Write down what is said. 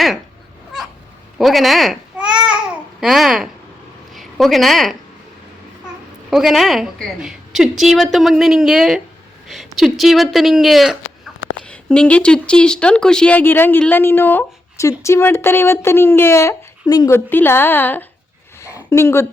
ಹೋಗೋಣ? ಹಾಂ, ಹೋಗೋಣ, ಹೋಗೋಣ. ಚುಚ್ಚಿ ಇವತ್ತು ಮಗ್ನೆ ನಿಂಗೆ, ಚುಚ್ಚಿ ಇವತ್ತು ನಿಂಗೆ. ನಿಂಗೆ ಚುಚ್ಚಿ ಇಷ್ಟೊಂದು ಖುಷಿಯಾಗಿರಂಗಿಲ್ಲ ನೀನು. ಚುಚ್ಚಿ ಮಾಡ್ತಾರೆ ಇವತ್ತು ನಿಂಗೆ. ನಿಂಗೆ ಗೊತ್ತಿಲ್ಲ, ನಿಂಗೆ ಗೊತ್ತಿಲ್ಲ.